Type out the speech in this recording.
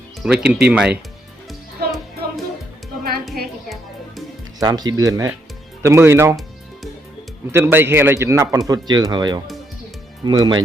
ไว้กินปีใหม่ ធំធំសុទ្ធប្រហែលខែគេចា 3-4 เดือนแล้วแต่มือเนาะมันจนใบแค่อะไรจะนับปันฟลุดเจิงเหยมือใหม่។